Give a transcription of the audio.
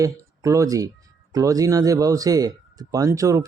ક્લોજી. ક્લોજીના જે ભાવ છે 500 રૂપિયા.